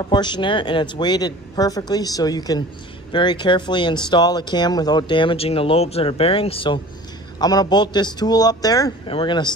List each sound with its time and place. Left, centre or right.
0.0 s speech: centre